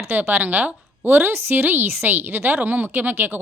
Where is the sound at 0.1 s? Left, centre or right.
Right.